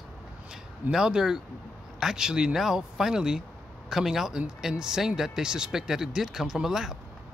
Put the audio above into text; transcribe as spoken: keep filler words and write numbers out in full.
Now they're actually now finally coming out and, and saying that they suspect that it did come from a lab.